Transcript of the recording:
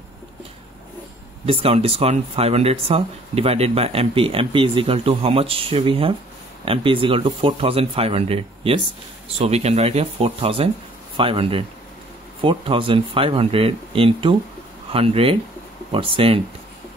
Discount 500 छ, divided by MP. MP is equal to how much we have? MP is equal to 4500. Yes, so we can write here 4500. 4500 into 100%.